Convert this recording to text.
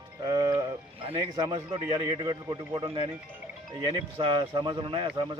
అనేక సమస్యలతో ఇవాళ ఏటుగట్లు కొట్టుకుపోవడం కానీ ఇవన్నీ సమస్యలు ఉన్నాయి. ఆ సమస్యలు.